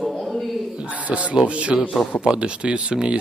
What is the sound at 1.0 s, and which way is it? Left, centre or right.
Speech, right.